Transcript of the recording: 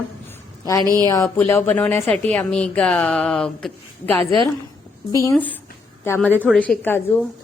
आणि पुलाव बनवण्यासाठी आम्ही गाजर, बीन्स, त्यामध्ये थोडेसे काजू.